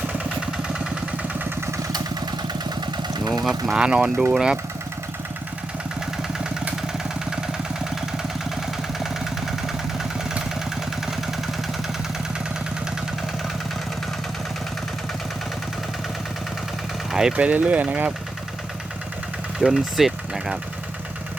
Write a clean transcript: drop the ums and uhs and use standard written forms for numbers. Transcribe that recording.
นู่นครับหมานอนดูนะครับ ไถไปเรื่อยๆนะครับ จนเสร็จนะครับ